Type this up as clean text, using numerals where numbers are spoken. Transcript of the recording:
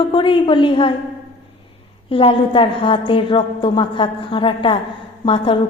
করেই বলি হয়। লালু তার হাতের রক্তমাখা খাঁড়াটা মাথার।